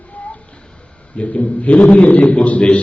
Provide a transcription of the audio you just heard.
لیکن فیر وی اجے کجھ دیش۔